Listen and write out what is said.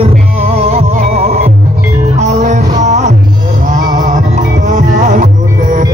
Alera.